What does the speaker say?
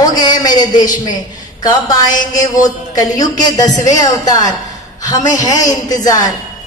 गए मेरे देश में, कब आएंगे वो कलयुग के 10वें अवतार, हमें है इंतजार।